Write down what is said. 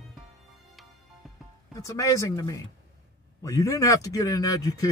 It's amazing to me. Well, you didn't have to get an education.